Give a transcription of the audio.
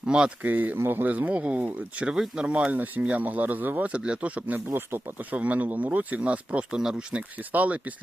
Матки могли змогу червити нормально, сім'я могла розвиватися для того, щоб не було стопа. То що в минулому році в нас просто на ручник всі стали після.